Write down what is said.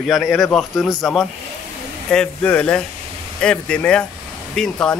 Yani eve baktığınız zaman ev böyle, ev demeye bin tane.